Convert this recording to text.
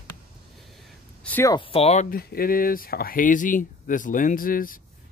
See how fogged it is? How hazy this lens is?